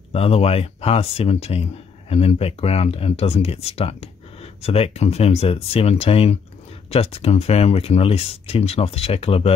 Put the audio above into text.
The other way, past 17 and then back round, and it doesn't get stuck. So that confirms that it's 17. Just to confirm, we can release tension off the shackle a bit.